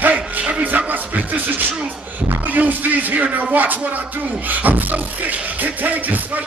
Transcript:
Hey, every time I spit, this is truth. I'ma use these here, now watch what I do. I'm so sick, contagious like.